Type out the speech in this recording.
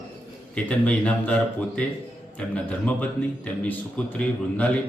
કેતનભાઈ ઇનામદાર પોતે, તેમના ધર્મપત્ની, તેમની સુપુત્રી વૃંદાલી.